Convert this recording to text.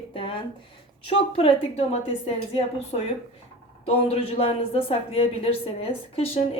Çok pratik domateslerinizi yapıp soyup dondurucularınızda saklayabilirsiniz. Kışın.